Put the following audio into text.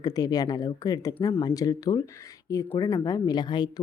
தேவையான அளவுக்கு எடுத்துக்கங்க. மஞ்சள் தூள், இது கூட நம்ம மிளகாய் தூள்.